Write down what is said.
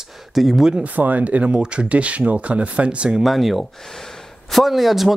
that you wouldn't find in a more traditional kind of fencing manual. Finally, I just want